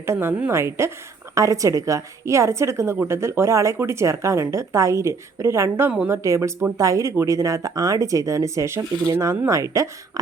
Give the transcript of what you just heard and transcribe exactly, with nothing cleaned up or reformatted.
നന്നായിട്ട് അരച്ചെടുക്കുക. ഈ അരച്ചെടുക്കുന്ന കൂട്ടത്തിൽ ഒരാളെ കൂടി ചേർക്കാനുണ്ട്, തൈര്. ഒരു രണ്ടോ മൂന്നോ ടേബിൾ സ്പൂൺ തൈര് കൂടി ഇതിനകത്ത് ആഡ് ചെയ്തതിന് ശേഷം ഇതിനെ നന്നായിട്ട്